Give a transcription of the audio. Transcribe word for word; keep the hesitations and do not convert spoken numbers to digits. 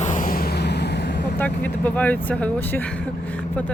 Отак відбиваються гроші.